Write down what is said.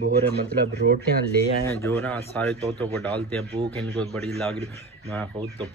और मतलब रोटियां ले आए हैं जो ना सारे तोतों को डालते हैं, भूख इनको बड़ी लग रही। मैं खुद तो।